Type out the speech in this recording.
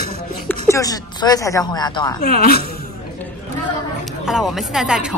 就是，所以才叫洪崖洞啊。对啊。好了，我们现在在成。